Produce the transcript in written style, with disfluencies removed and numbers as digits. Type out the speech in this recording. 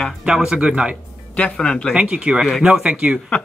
That was a good night. Definitely. Thank you, QX. No, thank you.